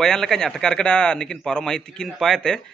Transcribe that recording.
Hobayan lekañ atkar keda nikin Paro mai tikin paete.